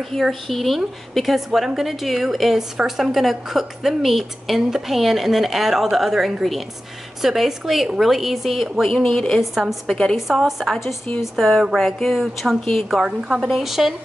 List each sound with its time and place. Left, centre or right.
0.2 s a woman's voice: centre
9.4 s a woman's voice: centre
13.0 s a woman's voice: centre
13.4 s a woman's voice: centre